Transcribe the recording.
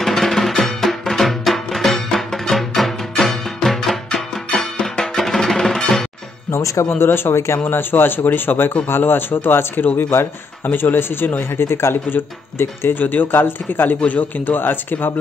নমস্কার বন্ধুরা, সবাই কেমন আছো? আশা করি সবাই খুব ভালো আছো। তো আজকে রবিবার আমি চলে এসেছি নৈহাটিতে কালী পুজো দেখতে। যদিও কাল থেকে কালী পুজো, কিন্তু আজকে ভাবলাম।